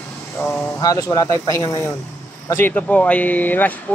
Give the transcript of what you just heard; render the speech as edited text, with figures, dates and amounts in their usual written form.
So halos wala tayong pahinga ngayon. Kasi ito po ay rush po.